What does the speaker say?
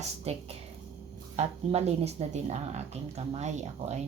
Plastic. At malinis na din ang aking kamay. Ako ay